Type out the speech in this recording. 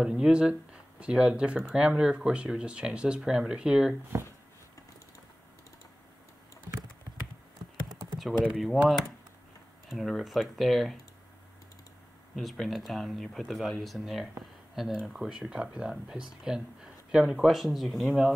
And use it. If you had a different parameter, of course you would just change this parameter here to whatever you want, and it'll reflect there. You just bring that down and you put the values in there, and then of course you copy that and paste it again. If you have any questions, you can email.